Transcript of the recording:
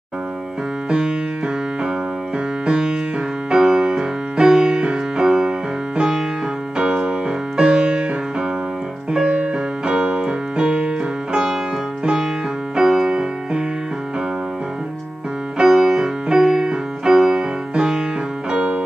(no speech)